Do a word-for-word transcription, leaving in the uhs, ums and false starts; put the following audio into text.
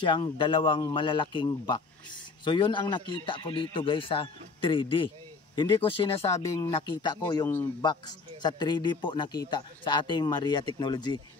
Siyang dalawang malalaking box. So yun ang nakita ko dito guys sa three D. Hindi ko sinasabing nakita ko yung box, sa three D po nakita sa ating Maria Technology.